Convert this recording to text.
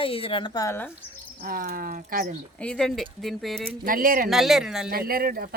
ఇది రణపాల కాదండి, ఇదండి. దీని పేరేంటి? నల్లేరు. నల్లేరు. నల్లేరు. నల్లేరు.